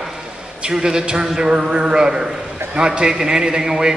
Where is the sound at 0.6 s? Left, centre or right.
Centre.